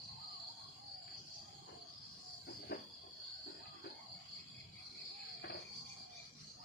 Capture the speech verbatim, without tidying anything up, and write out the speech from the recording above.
(no speech)